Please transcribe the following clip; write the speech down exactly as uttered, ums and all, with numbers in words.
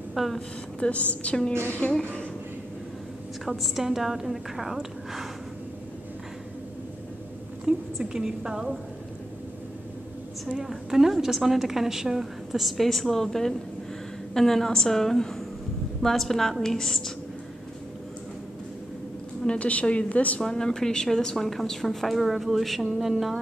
Of this chimney right here. It's called Stand Out in the Crowd. I think it's a guinea fowl. So yeah, but no, I just wanted to kind of show the space a little bit. And then also, last but not least, I wanted to show you this one. I'm pretty sure this one comes from Fiber Revolution and not